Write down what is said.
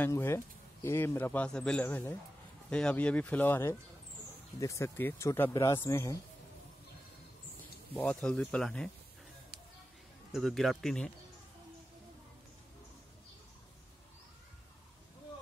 Mango है, ये मेरा पास अवेलेबल है। ये अभी अभी फ्लावर है, देख सकते हैं, छोटा ब्रास में है, बहुत हेल्दी प्लांट है। ये तो ग्राफ्टिंग है।